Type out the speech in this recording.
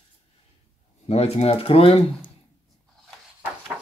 Давайте мы откроем.